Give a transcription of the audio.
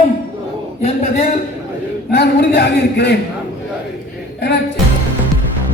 என்பதில் நான் உறுதியாக இருக்கிறேன். என.